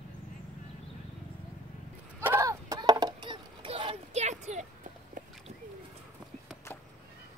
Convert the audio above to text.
Oh, go and get it.